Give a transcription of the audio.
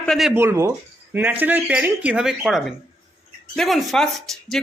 আপনাদের বলবো natural pairing কীভাবে করাবেন। দেখুন, ফার্স্ট যে